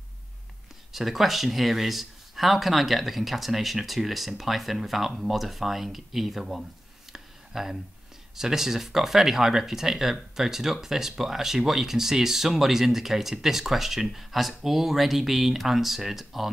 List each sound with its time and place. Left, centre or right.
0.9 s speech: centre
7.1 s a sound: centre
8.4 s speech: centre